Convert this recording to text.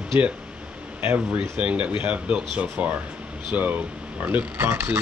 Dip everything that we have built so far. So our nuc boxes,